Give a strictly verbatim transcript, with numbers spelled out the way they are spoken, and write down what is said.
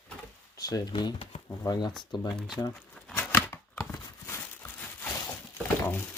Czyli, uwaga, co to będzie? O.